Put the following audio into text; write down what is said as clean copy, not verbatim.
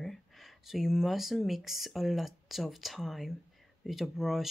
So you must mix a lot of time with the brush.